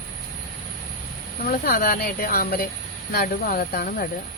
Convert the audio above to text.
നമ്മൾ സാധാരണയായിട്ട് ആമ്പല് നടുഭാഗത്താണ് നടുക.